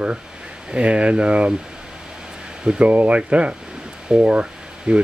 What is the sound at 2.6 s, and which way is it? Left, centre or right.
Speech, right.